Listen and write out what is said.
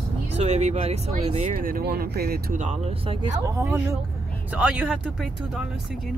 So everybody's over there. They don't want to pay the $2, I guess. Oh, look. So, oh, you have to pay $2 again.